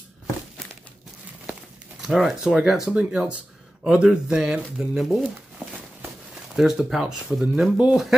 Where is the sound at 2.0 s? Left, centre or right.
Centre.